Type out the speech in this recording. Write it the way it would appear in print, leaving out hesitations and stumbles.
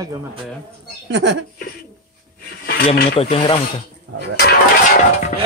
Y el muñeco de quién será, muchacho. A ver.